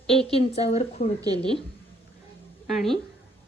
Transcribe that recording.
1 इंचावर खूण केली आणि.